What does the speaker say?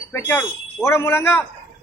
పెట్టాడు. పోవడం మూలంగా.